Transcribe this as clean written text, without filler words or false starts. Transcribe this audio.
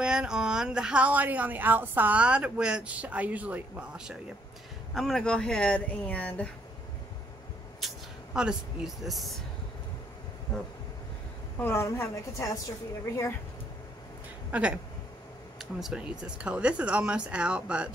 In on the highlighting on the outside, which I usually, well, I'll show you. I'm going to go ahead and I'll just use this. Oh, hold on, I'm having a catastrophe over here. Okay, I'm just going to use this color. This is almost out, but